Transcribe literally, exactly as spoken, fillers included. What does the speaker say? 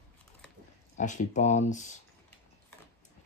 Ashley Barnes.